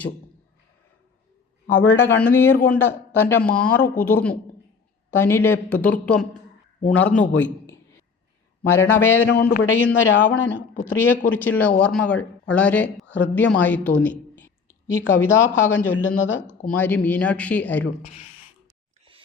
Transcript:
അവളുടെ കണ്ണുനീർ കൊണ്ട് തന്റെ മാറു കുതിർന്നു. തന്നിലെ പിതൃത്വം ഉണർന്നുപോയി. മരണവേദന കൊണ്ട് പിടയുന്ന രാവണന് പുത്രിയെക്കുറിച്ചുള്ള ഓർമ്മകൾ വളരെ ഹൃദ്യമായി തോന്നി. ഈ കവിതാഭാഗം ചൊല്ലുന്നത് കുമാരി മീനാക്ഷി അരുൺ.